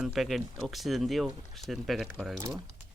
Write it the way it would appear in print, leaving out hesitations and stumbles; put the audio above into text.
Packet oxygen দিয়ে oxygen packet করা হইব।